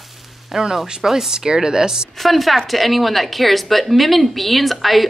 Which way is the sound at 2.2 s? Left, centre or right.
Centre.